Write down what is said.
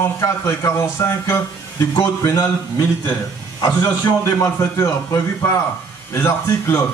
44 et 45 du Code pénal militaire. Association des malfaiteurs prévue par les articles.